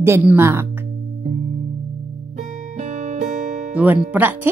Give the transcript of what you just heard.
เดนมาร์ก ส่วนประเท